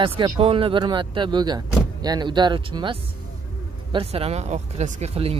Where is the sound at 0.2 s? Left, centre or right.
Right.